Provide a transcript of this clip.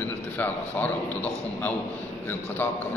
ارتفاع الأسعار أو التضخم أو انقطاع الكهرباء.